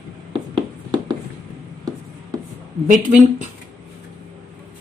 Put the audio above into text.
between.